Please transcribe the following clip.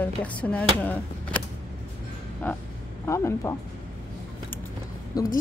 Personnage. Ah, même pas. Donc.